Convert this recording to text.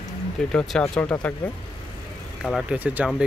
তো এটা হচ্ছে আঁচলটা থাকবে, কালারটি হচ্ছে জাম।